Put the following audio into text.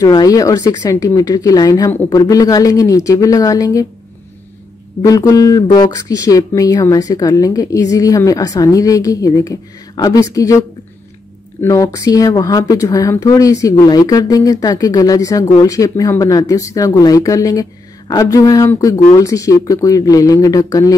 चौड़ाई है और 6 सेंटीमीटर की लाइन हम ऊपर भी लगा लेंगे, नीचे भी लगा लेंगे। बिल्कुल बॉक्स की शेप में ये हम ऐसे कर लेंगे, इजीली हमें आसानी रहेगी। ये देखें, अब इसकी जो नोक सी है वहां पे जो है हम थोड़ी सी गुलाई कर देंगे ताकि गला जिस तरह गोल शेप में हम बनाते हैं उसी तरह गुलाई कर लेंगे। अब जो है हम कोई गोल सी शेप के कोई ले लेंगे, ढक्कन ले।